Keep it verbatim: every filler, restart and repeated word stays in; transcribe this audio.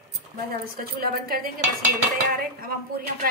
बस अब इसका चूल्हा बंद कर देंगे। बस ये भी तैयार है। अब हम पूरियाँ फ्राई।